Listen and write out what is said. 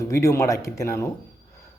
Video ಮಾಡಿ ಹಾಕಿದ್ದೆ ನಾನು.